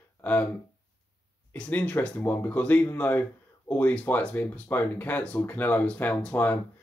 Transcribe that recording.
It's an interesting one because even though all these fights have been postponed and cancelled, Canelo has found time.